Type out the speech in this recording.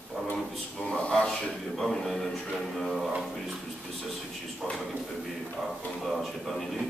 პარლამენტის სხდომა არ შედგება, ვინაიდან ჩვენ ამ კვირისთვის დღის წესრიგში სხვა საკითხები არ გვქონდა შეტანილი.